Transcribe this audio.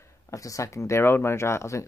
After sacking their own manager, I think.